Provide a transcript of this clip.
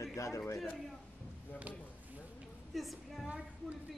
The other way around. This plaque will be.